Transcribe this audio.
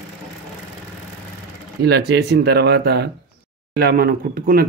ఇలా చేసిన తర్వాత ఇలా మనం కుట్టుకున్న.